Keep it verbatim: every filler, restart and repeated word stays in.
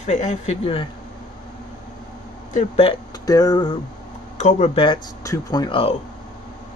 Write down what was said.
I figure they're bat, they're Cobra Bats two point oh.